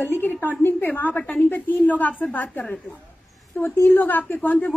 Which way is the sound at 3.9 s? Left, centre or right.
Left.